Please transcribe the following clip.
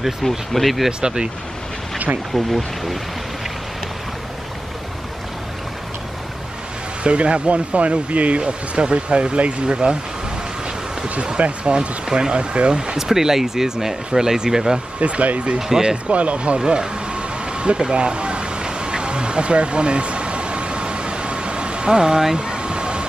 This waterfall. We'll leave you this lovely, tranquil waterfall. So we're going to have one final view of Discovery Cove Lazy River, which is the best vantage point, I feel. It's pretty lazy, isn't it, for a lazy river? It's lazy. Yeah. It's quite a lot of hard work. Look at that. That's where everyone is. Hi.